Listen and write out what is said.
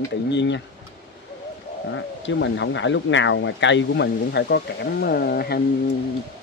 Tự nhiên nha. Đó, chứ mình không phải lúc nào mà cây của mình cũng phải có kẽm.